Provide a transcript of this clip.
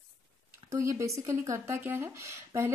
तो ये बेसिकली करता क्या है, पहले